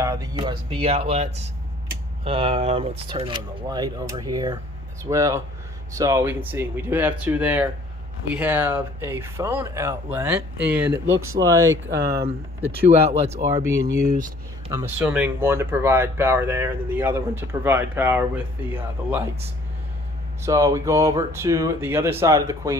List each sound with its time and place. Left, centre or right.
0.0 s speech: centre
12.0 s speech: right
13.5 s speech: centre
20.4 s speech: centre